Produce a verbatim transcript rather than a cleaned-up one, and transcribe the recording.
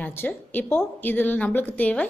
இப்போது இதில் நம்மளுக்கு தேவை.